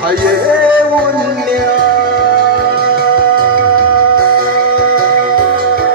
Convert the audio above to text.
海的运命。